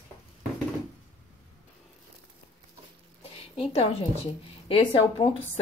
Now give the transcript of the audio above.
Então, gente, esse é o ponto